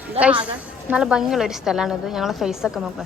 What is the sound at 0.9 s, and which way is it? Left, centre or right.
A woman's voice, centre.